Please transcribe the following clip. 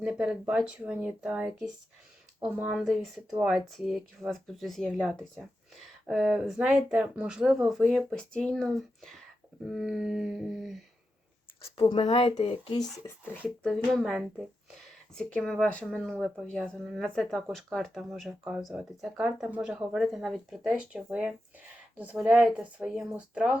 Непередбачувані та якісь оманливі ситуації, які у вас будуть з'являтися. Знаєте, можливо, ви постійно споминаєте якісь страхітливі моменти, з якими ваше минуле пов'язано. На це також карта може вказувати. Ця карта може говорити навіть про те, що ви дозволяєте своєму страху.